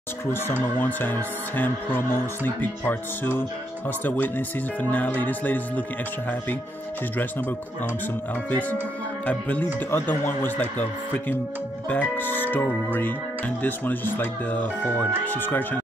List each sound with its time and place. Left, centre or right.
0.7 s speech: left
8.5 s speech: left
9.8 s speech: left